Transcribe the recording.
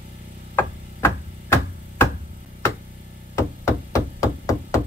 (no speech)